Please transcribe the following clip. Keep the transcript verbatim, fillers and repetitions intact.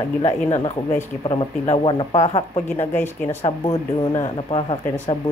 Gilain na nako guys kay para matilawan. Napahak pa gina guys kay nasabod oh, na napahak kay nasabod.